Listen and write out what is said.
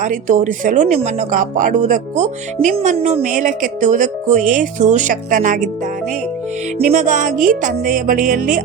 ದಾರಿ ತೋರಿಸಲು, ನಿಮ್ಮನ್ನು ಕಾಪಾಡುವುದಕ್ಕೂ ನಿಮ್ಮನ್ನು ಮೇಲಕ್ಕೆತ್ತುವುದಕ್ಕೂ ಯೇಸು ಶಕ್ತನಾಗಿದ್ದಾನೆ. ನಿಮಗಾಗಿ ತಂದೆಯ ಬಳಿಯಲ್ಲಿ.